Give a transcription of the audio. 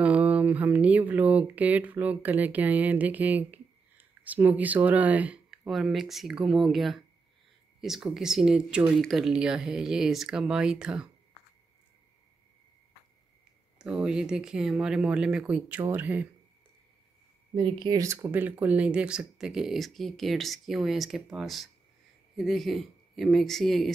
हम new vlog cat vlog का लेके आए हैं। देखें स्मोकी सो रहा है और मैक्सी गुम हो गया, इसको किसी ने चोरी कर लिया है। ये इसका भाई था। तो ये देखें हमारे मोहल्ले में कोई चोर है। मेरे केट्स को बिल्कुल नहीं देख सकते कि इसकी केट्स क्यों है इसके पास। ये देखें ये मैक्सी है।